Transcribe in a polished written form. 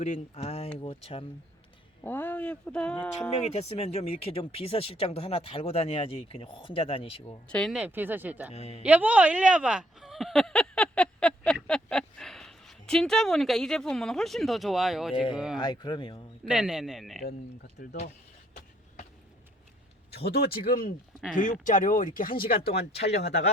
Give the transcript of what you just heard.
그린 아이고 참. 와, 예쁘다. 1,000명이 됐으면 좀 이렇게 좀 비서실장도 하나 달고 다녀야지 그냥 혼자 다니시고. 저 있네, 비서실장. 예. 여보, 일리 와봐. 진짜 보니까 이 제품은 훨씬 더 좋아요, 네. 지금. 아이 그럼요. 그러니까 네네네네. 이런 것들도 저도 지금 교육 자료 이렇게 1시간 동안 촬영하다가.